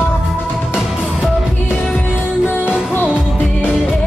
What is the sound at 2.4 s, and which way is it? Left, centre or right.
Music, left.